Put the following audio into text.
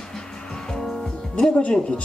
2 godzinki.